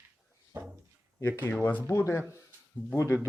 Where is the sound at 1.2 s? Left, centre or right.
Left.